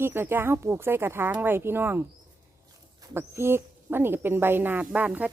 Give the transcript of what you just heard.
พริกแล้วจ้าเฮาปลูกใส่กระถางไว้พี่น้อง บักพริกมันนี่ก็เป็นใบนาดบ้านค่ะ